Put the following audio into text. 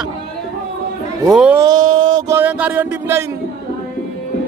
O gowe ngar yo ndimle in.